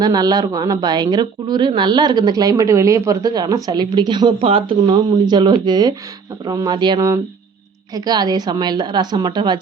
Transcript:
நல்லாயிருக்கும். ஆனால் பயங்கர குளிர், நல்லா இருக்குது இந்த கிளைமேட்டு வெளியே போகிறதுக்கு. ஆனால் சளி பிடிக்காம பார்த்துக்கணும் முடிஞ்ச அளவுக்கு. அப்புறம் மதியானம் அதே சமையல் தான், ரசம் மட்டும்.